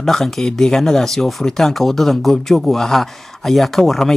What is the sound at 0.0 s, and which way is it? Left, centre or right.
Speech, centre.